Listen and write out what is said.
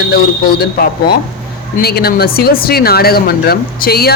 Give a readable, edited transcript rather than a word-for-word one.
எந்த ஊருக்கு போகுதுன்னு பார்ப்போம். இன்றைக்கி நம்ம சிவஸ்ரீ நாடக மன்றம்.